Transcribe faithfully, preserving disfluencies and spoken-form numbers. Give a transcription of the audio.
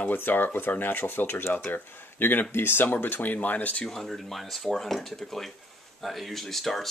With our, with our natural filters out there. You're gonna be somewhere between minus two hundred and minus four hundred typically. Uh, it usually starts.